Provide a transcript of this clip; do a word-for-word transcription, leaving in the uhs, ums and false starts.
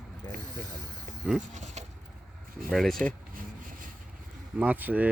হুম, বেড়েছে মাছ।